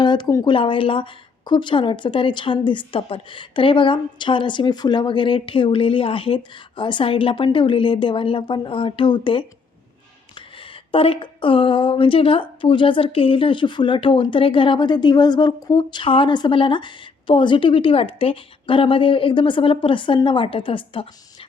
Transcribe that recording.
हळद कुंकू लावायला खूप छान वाटतं, त्याने छान दिसतं पण. तर हे बघा, छान अशी मी फुलं वगैरे ठेवलेली आहेत, साईडला पण ठेवलेली आहेत, देवांना पण ठेवते. तर एक म्हणजे ना पूजा जर केली ना अशी फुलं ठेवून, तर एक घरामध्ये दिवसभर खूप छान असं मला ना पॉझिटिव्हिटी वाटते. घरामध्ये एकदम असं मला प्रसन्न वाटत असतं.